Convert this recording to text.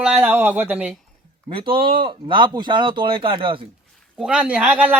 આવો હગો તમે. મેં તો ના પૂછાણો તોળે કાઢ્યો છે. કોકના નિહાળ.